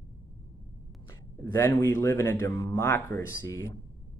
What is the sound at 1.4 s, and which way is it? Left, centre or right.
Speech, centre.